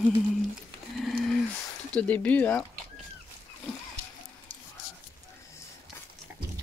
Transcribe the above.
Tout au début, hein.